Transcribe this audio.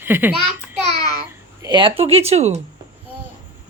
Doctor. এত কিছু। হ্যাঁ।